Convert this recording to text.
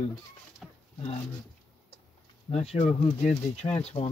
Not sure who did the transform.